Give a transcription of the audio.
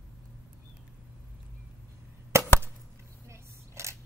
Miss.